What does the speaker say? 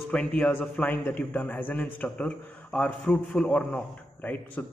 20 hours of flying that you've done as an instructor are fruitful or not, right? So